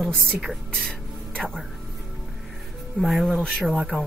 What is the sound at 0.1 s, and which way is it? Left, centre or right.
Speech, centre.